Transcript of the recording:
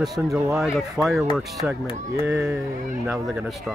In July, the fireworks segment. Yeah, now they're going to start.